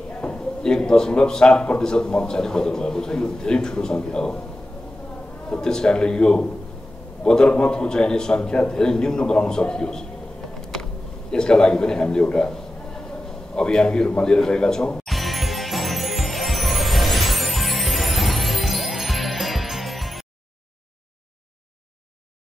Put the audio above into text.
1.7% मत चाहिँ बदर भएको छ। यो धेरै ठुलो सङ्ख्या हो र त्यस कारणले यो बदर मतको चाहिँ सङ्ख्या धेरै न्यून बनाउन सकियोस्, यसका लागि पनि हामीले एउटा अभियानकै रूपमा लिएर गएका छौँ।